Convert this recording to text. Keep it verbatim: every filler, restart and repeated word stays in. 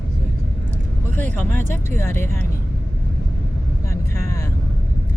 บ่เคยเข้ามาจักเทื่อเด้ทางนี้ ร้านค้า